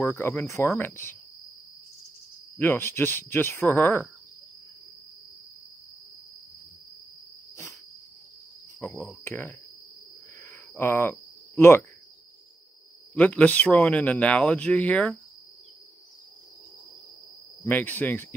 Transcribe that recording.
Of informants. You know, it's just for her. Oh, okay. Look, let's throw in an analogy here. Makes things